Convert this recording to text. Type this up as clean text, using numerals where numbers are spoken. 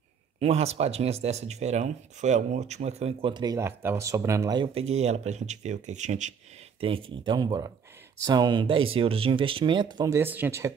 Uma raspadinhas dessa de verão, que foi a última que eu encontrei lá, que tava sobrando lá, e eu peguei ela pra gente ver o que que a gente tem aqui. Então, bora. São 10 euros de investimento, vamos ver se a gente